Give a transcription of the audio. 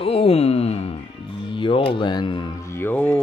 Boom! Yolen. Yo.